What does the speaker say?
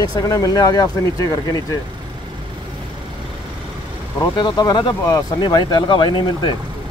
एक सेकंड में मिलने आ गया आपसे नीचे, घर के नीचे। रोते तो तब है ना जब सन्नी भाई तहलका भाई नहीं मिलते।